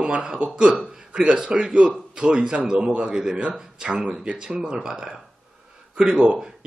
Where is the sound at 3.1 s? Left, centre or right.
Centre.